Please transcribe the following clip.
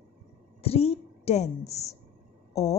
3 tens or